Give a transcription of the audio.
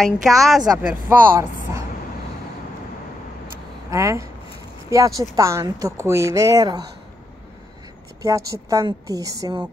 In casa per forza. Eh? Ti piace tanto qui, vero? Ti piace tantissimo.